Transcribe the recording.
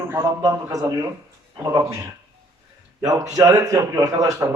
Anamdan mı kazanıyorum? Buna bakmayacak. Ya ticaret yapıyor arkadaşlar.